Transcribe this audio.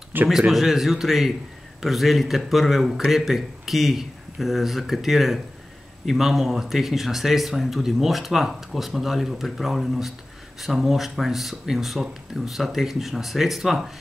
No, mi smo že zjutraj prevzeli te prve ukrepe, za katere imamo tehnična sredstva in tudi moštva. Tako smo dali v pripravljenost vsa moštva in vsa tehnična sredstva.